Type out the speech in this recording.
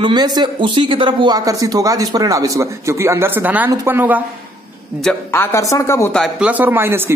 उनमें से उसी की तरफ वो आकर्षित होगा जिस पर ऋणावेश होगा, क्योंकि अंदर से धनायन उत्पन्न होगा। जब आकर्षण कब होता है? प्लस और माइनस के।